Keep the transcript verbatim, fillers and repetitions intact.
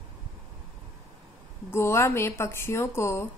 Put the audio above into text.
गोवा में पक्षियों को।